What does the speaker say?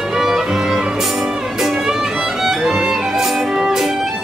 (no speech)